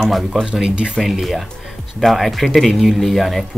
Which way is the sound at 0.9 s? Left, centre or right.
Centre.